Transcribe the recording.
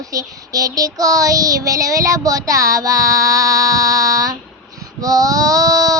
ఎటికోయి వెలవెలబోతావా? ఓ.